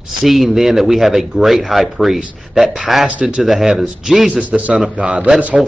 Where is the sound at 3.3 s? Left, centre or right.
Centre.